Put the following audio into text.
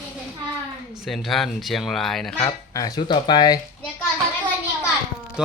เซ็นทรัลเชียงรายนะครับ ชุดต่อไป เดี๋ยวก่อนขอตัวนี้ก่อน